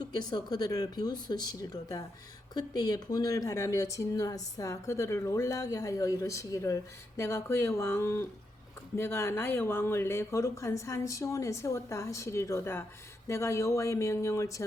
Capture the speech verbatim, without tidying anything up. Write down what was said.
주께서 그들을 비웃으시리로다. 그때에 분을 발하며 진노하사 그들을 놀라게 하여 이르시기를 내가 그의 왕 내가 나의 왕을 내 거룩한 산 시온에 세웠다 하시리로다. 내가 여호와의 명령을.